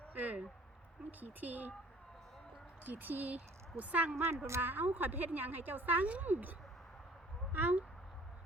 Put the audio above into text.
เออ มันขี้ถี่ ขี้ถี่ กูซังมัน เพิ่นว่า เอ้า ข้อยไปเฮ็ดหยังให้เจ้าซัง เอ้า